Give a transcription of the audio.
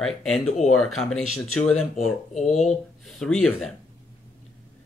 Right? And or a combination of two of them, or all three of them.